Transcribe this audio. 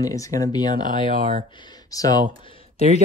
Is going to be on IR. So there you